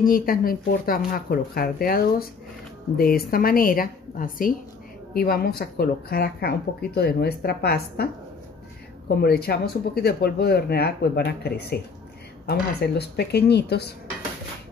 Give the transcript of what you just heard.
No importa, vamos a colocar de a dos de esta manera, así, y vamos a colocar acá un poquito de nuestra pasta. Como le echamos un poquito de polvo de hornear, pues van a crecer. Vamos a hacerlos pequeñitos.